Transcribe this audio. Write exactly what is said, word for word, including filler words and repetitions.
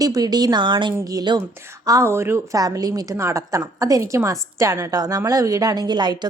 പിടിന്നാണെങ്കിലും ആ ഒരു family meet നടത്തണം. അതെനിക്ക് മസ്റ്റാണ് കേട്ടോ. നമ്മളെ വീടാണെങ്കിൽ ലൈറ്റ്.